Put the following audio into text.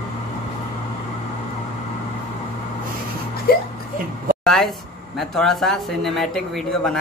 Guys मैं थोड़ा सा सिनेमैटिक वीडियो बना।